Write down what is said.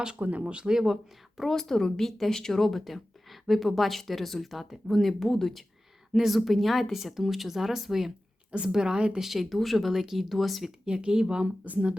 Важко, неможливо. Просто робіть те, що робите. Ви побачите результати. Вони будуть. Не зупиняйтеся, тому що зараз ви збираєте ще й дуже великий досвід, який вам знадобиться.